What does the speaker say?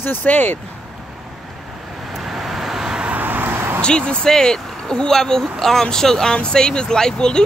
Jesus said, whoever shall save his life will lose.